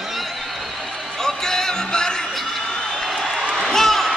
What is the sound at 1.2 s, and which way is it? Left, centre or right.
Music, centre.